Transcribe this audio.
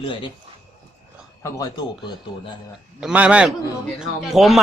เรื่อยดิ เขาบ่ค่อยโต้เปิดตัวนะใช่ไหม ไม่ ผม